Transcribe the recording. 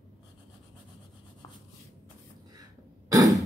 (no speech)